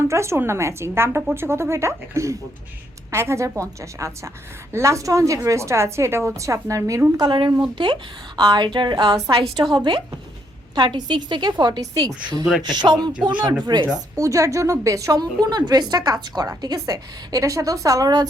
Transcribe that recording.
Contrast, ওড়না matching. দামটা পড়ছে কত ভাই এটা? 1050। 1050। আচ্ছা, লাস্ট ওয়ান যে ড্রেসটা আছে, এটা হচ্ছে আপনার মেরুন কালারের মধ্যে, আর এটার সাইজটা হবে 36 থেকে 46। খুব সুন্দর একটা colour, যেহেতু সম্পূর্ণ ড্রেস সামনে পূজা। পূজার জন্য বেস্ট। সম্পূর্ণ ড্রেসটা কাজ করা, ঠিক আছে? এটার সাথেও সালোয়ার।